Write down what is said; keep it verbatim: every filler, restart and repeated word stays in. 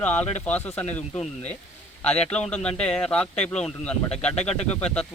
Already phosphorus అనేది ఉంటూ ఉంటుంది. అది ఎట్లా ఉంటుందంటే రాక్ టైప్లో ఉంటుంది అనమాట. గడ్డ గడ్డకు తత్వం.